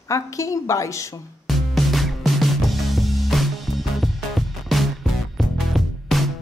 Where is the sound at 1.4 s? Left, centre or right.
Centre.